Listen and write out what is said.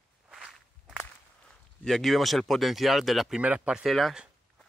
Y aquí vemos el potencial de las primeras parcelas.